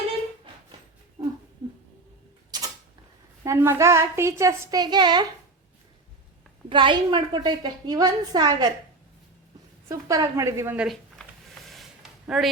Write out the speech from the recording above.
ನನ್ನ ಮಗ ಟೀಚರ್ಸ್ ಡೇಗೆ ಡ್ರಾಯಿಂಗ್ ಮಾಡಿಕೊಟ್ಟೈತೆ ಇವನ್ ಸಾಗರ್. ಸೂಪರಾಗಿ ಮಾಡಿದ್ದೀವಿ ಬಂಗಾರಿ. ನೋಡಿ.